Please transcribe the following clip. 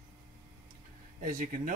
As you can